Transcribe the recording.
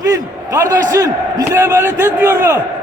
Abin, kardeşin bize emanet etmiyor mu?